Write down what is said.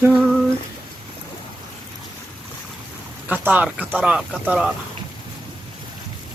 Qatar, Katara, Katara.